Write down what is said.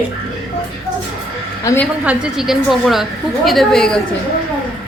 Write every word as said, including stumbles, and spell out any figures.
আমি এখন খাচ্ছি চিকেন পকোড়া, খুব খিদে পেয়ে গেছে।